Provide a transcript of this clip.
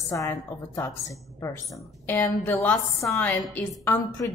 Sign of a toxic person. And the last sign is unpredictable.